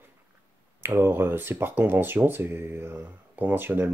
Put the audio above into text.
Alors c'est par convention, c'est conventionnellement.